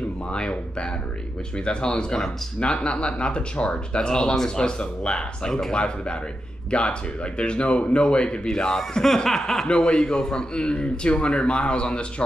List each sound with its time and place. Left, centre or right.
0.3 s a man's voice: left
1.6 s a man's voice: left
9.7 s a man's voice: left